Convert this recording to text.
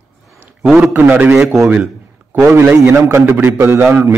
ஊருக்கு நடுவே கோவில். கோவிலை இனம் கண்டுபிடிப்பதுதான்.